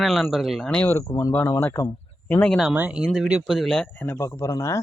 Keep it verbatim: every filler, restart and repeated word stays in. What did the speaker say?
நண்பர்கள் அனைவருக்கும் அன்பான வணக்கம். இன்றைக்கி நாம் இந்த வீடியோ பதிவில் என்ன பார்க்க போகிறோன்னா,